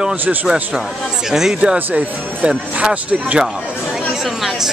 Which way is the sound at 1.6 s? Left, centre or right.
Right.